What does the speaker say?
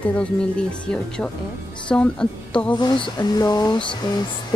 2018 es. Son todos los